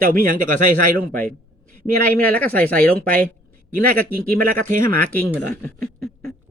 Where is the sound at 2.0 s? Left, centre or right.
Centre.